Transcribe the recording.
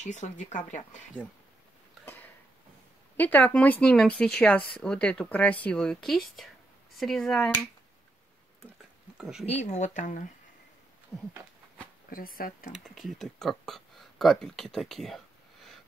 Числах декабря. Итак, мы снимем сейчас вот эту красивую кисть, срезаем. Так, покажи. И вот она. Красота. Какие-то как капельки такие.